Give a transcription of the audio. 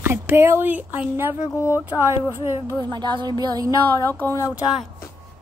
I never go outside with it because my dad's gonna be like, no, don't go outside.